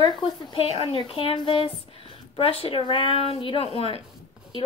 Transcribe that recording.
Work with the paint on your canvas, brush it around. You don't want